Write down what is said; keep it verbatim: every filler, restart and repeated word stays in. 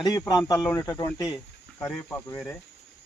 అడవి ప్రాంతాల్లో ఉండేటటువంటి కరివేపాకు వేరే.